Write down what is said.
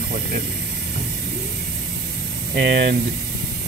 Click it. And